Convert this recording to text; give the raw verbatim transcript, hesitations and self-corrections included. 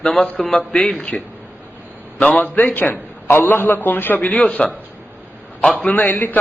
Namaz kılmak değil ki. Namazdayken Allah'la konuşabiliyorsan, aklına elli